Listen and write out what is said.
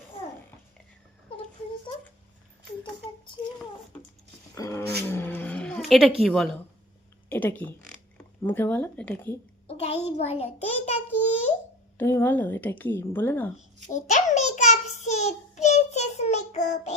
এটা খুলে তো, খুলতে পারছি না। এটা কি বলো, এটা কি? মুখে বলো, এটা কি? গাই বলো তো এটা কি? তুমি বলো এটা কি, বলে দাও। এটা makeup set, princess makeup.